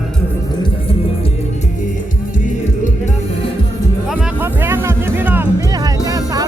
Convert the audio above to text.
ความฮักความแพงนะที่พี่น้องมีให้แก่สาว